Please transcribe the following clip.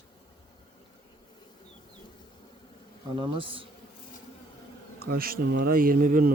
Anamız kaç numara? 21 numara.